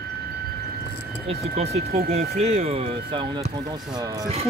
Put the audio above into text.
Et quand c'est trop gonflé, ça, on a tendance à... C'est trop.